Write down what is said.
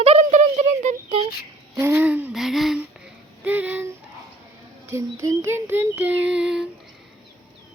দাঁড়ান দাঁড়ান দাঁড়ান দাঁড়ান দাঁড়ান দাঁড়ান দাঁড়ান, ten ten ten ten ten.